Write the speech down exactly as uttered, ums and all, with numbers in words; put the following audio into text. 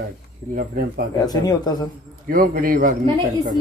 लफड़े में पा के। ऐसे नहीं होता सर। क्यों गरीब आदमी तंग मैंने इस। कर?